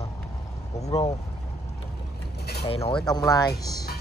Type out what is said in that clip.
Bụng rô. Đầy nổi đông lai.